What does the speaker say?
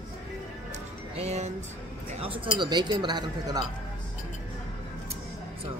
And it also comes with bacon, but I haven't picked it up. So.